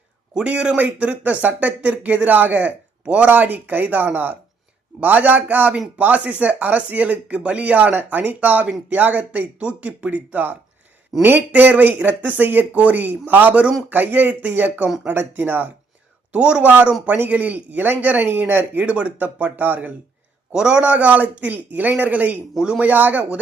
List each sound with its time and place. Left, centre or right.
0.3 s a man's voice: centre
16.3 s a man's voice: centre
20.5 s speech: centre